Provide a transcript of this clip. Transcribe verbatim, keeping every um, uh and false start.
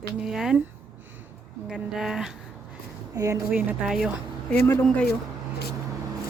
Ito nyo yan. Ang ganda. Ayan, uwi na tayo. Ayan, malunggay oh.